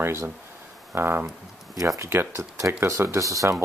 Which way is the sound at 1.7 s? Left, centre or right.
Right.